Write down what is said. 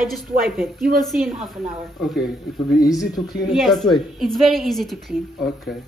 I just wipe it. You will see in half an hour. Okay, it will be easy to clean it that way. It's very easy to clean. Okay.